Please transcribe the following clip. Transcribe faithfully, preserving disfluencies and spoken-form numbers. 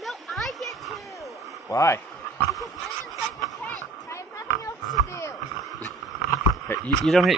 No, I get to. Why? Because I'm inside the tent. I have nothing else to do. You, you don't.